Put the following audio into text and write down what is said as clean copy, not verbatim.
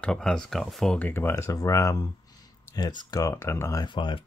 Laptop has got 4 gigabytes of RAM. It's got an i5.